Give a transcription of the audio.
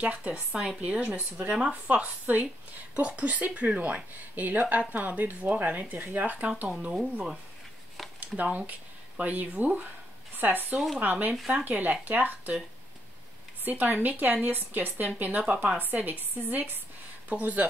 Carte simple. Et là, je me suis vraiment forcée pour pousser plus loin. Et là, attendez de voir à l'intérieur quand on ouvre. Donc, voyez-vous, ça s'ouvre en même temps que la carte. C'est un mécanisme que Stampin' Up! A pensé avec Sizzix pour vous